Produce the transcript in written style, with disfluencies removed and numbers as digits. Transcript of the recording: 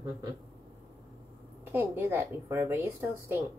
Couldn't do that before, but you still stink.